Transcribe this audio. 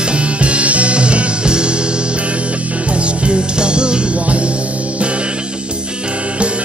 Ask your troubled wife.